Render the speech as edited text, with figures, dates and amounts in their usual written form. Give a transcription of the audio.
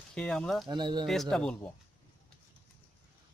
খেয়ে আমরা টেস্টটা বলবো।